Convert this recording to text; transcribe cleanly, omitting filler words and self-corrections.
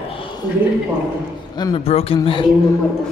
I'm a broken man.